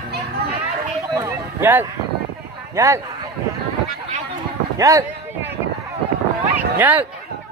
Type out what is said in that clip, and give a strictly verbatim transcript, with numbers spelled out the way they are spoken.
Nhân. Nhân. Nhân. Nhân.